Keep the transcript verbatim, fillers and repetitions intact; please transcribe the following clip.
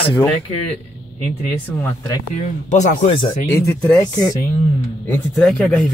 Viu? Tracker, entre esse e uma Tracker. Posso falar uma coisa? Sem, entre Tracker. Sem... Entre Tracker e H R V.